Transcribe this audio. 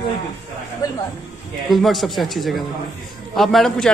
गुलमर्ग। गुलमर्ग सबसे अच्छी जगह लगी। आप मैडम कुछ?